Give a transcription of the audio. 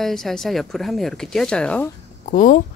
살살 옆으로 하면 이렇게 띄어져요.